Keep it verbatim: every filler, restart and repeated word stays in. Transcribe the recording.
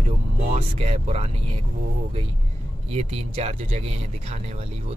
जो मॉस्क है पुरानी एक, वो हो गई। ये तीन चार जो जगह हैं दिखाने वाली वो।